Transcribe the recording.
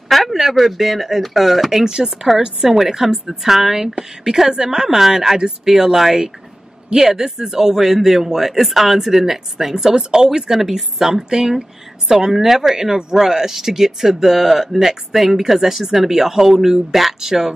I've never been an anxious person when it comes to time, because in my mind, I just feel like, yeah, this is over and then what? It's on to the next thing. So it's always going to be something. So I'm never in a rush to get to the next thing, because that's just going to be a whole new batch of